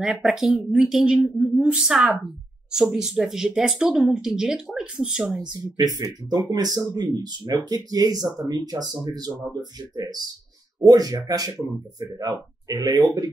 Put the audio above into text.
Né? Para quem não entende, não sabe sobre isso do FGTS, todo mundo tem direito, como é que funciona isso, Vitor? Perfeito. Então, começando do início, né? O que é exatamente a ação revisional do FGTS? Hoje, a Caixa Econômica Federal ela é